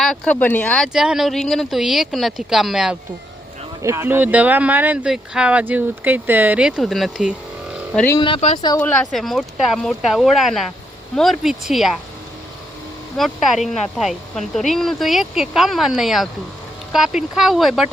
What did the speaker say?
આ ખબર નહીં, આ ચાહનું રીંગણું તો એક નથી કામે આવતું. એટલું દવા મારે ને તો એ ખાવા જેવું કંઈ રહેતું જ નથી. રીંગના પાછા ઓલા છે મોટા મોટા ઓળાના મોર પીછિયા મોટા રીંગણા થાય, પણ તો રીંગણું તો એક કે કામમાં નહીં આવતું. કાપીને ખાવું હોય.